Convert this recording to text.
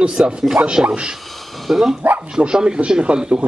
נוסף, מקדש 3. בסדר? שלושה מקדשים אחד בתוך.